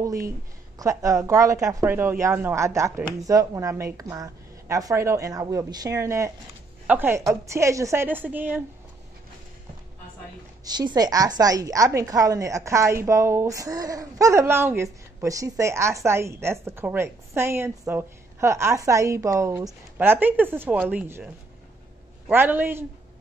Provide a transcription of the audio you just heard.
Garlic Alfredo. Y'all know I doctor these up when I make my Alfredo, and I will be sharing that. Okay, Tiasia, say this again. Acai. She said acai. I've been calling it acai bowls for the longest, but she said acai. That's the correct saying. So her acai bowls. But I think this is for Elijah. Right, Elijah?